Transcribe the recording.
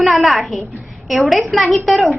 आला आहे. एवढेच नाही तर.